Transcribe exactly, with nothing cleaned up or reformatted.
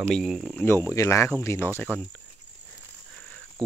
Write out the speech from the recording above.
Mình nhổ mỗi cái lá không thì nó sẽ còn.